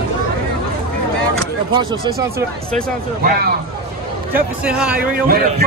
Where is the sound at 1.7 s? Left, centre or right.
Centre.